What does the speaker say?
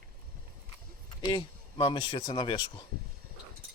I mamy świecę na wierzchu.